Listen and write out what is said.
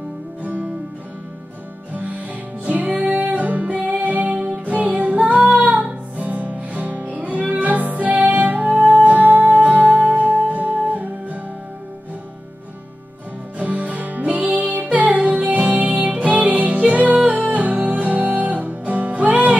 You made me lost in myself. Me believed in you.